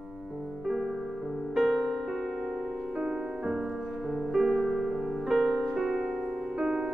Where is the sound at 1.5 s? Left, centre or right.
Centre.